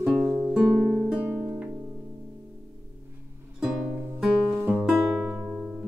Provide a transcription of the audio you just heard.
(no speech)